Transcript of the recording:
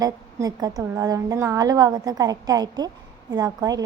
നിൽക്കത്തുള്ളൂ. അതുകൊണ്ട് നാല് ഭാഗത്തും കറക്റ്റായിട്ട് ഇതാക്കുക.